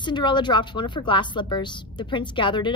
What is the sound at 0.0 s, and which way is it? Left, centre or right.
A woman's voice, centre.